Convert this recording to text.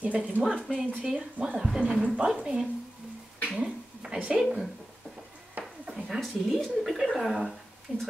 Ja, hvad det mor haft med ind til jer? Mor havde haft den her nye bold med ind. Ja, har I set den? Jeg kan også sige, lige sådan begyndt at.